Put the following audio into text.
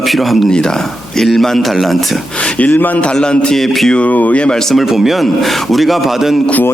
필요합니다. 1만 달란트. 1만 달란트의 비유의 말씀을 보면 우리가 받은 구원